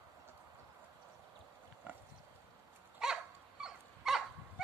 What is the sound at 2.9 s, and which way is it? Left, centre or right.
Dog, centre.